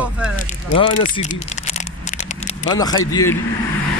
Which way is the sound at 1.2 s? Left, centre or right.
Centre.